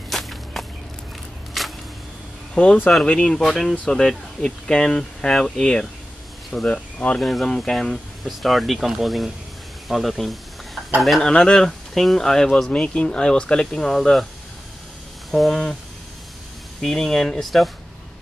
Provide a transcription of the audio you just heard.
Holes are very important so that it can have air, so the organism can start decomposing all the things. And then another thing I was making, I was collecting all the home peeling and stuff.